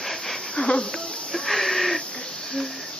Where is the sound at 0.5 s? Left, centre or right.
Left.